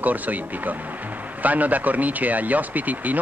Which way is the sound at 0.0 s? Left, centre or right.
Right.